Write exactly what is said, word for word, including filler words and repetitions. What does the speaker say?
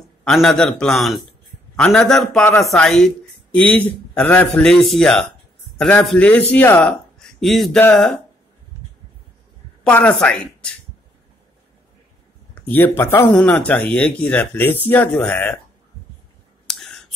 another plant. Another parasite is Rafflesia. Rafflesia is the parasite. ये पता होना चाहिए कि रेफ्लेसिया जो है।